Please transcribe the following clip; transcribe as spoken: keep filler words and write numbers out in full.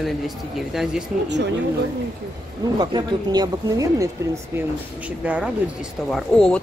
двести девять, а здесь ну, Что, они ноль ноль. удобненькие. Ну, как, тут необыкновенные, в принципе, всегда радует здесь товар. О, вот.